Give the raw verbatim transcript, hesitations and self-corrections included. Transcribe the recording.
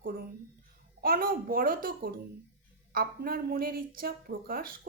করুন, অনবরত করুন, আপনার মনের ইচ্ছা প্রকাশ।